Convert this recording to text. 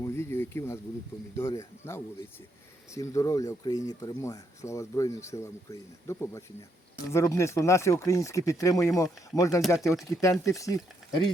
Відео, які у нас будуть помідори на вулиці. Всім здоров'я, Україні перемоги! Слава Збройним силам України! До побачення! Виробництво наше українське підтримуємо. Можна взяти отакі тенти всі.